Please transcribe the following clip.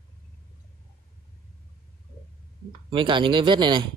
Với cả những cái vết này này.